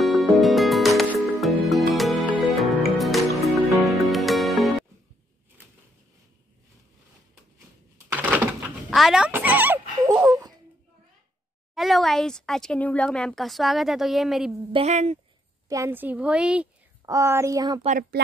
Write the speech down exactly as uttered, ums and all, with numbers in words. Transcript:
आराम से। Hello guys, आज के न्यू ब्लॉग में आपका स्वागत है। तो ये मेरी बहन प्यांसी भोई और यहाँ पर।